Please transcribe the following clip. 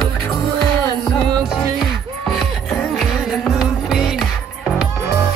우아한 눈빛, 은근한 눈빛.